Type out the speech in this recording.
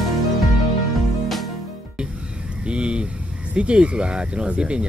ဒီ CK ဆိုတာကကျွန်တော်စီးပညာ